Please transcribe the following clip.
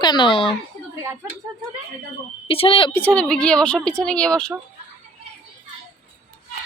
কেন? পিছনে পিছনে গিয়ে বসো, পিছনে গিয়ে বসো।